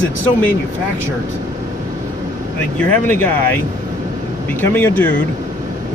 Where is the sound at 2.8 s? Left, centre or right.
Centre.